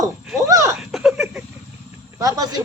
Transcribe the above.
Oo nga. Papansin.